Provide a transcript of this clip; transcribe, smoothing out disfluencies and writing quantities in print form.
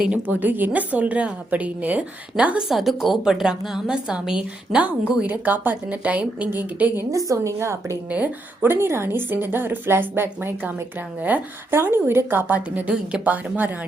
அப்படின்னும் போது என்ன சொல்ற அப்படின்னு நாகசாது கோவப்படுறாங்க. ஆமா சாமி, நான் உங்க உயிரை காப்பாத்தின டைம் நீங்க என்கிட்ட என்ன சொன்னீங்க அப்படின்னு உடனே ராணி சின்னதா ஒரு ஃபிளாஷ்பேக் மாதிரி காமிக்கிறாங்க. ராணி உயிரை காப்பாத்தினதும் இங்க பாருமா ராணி,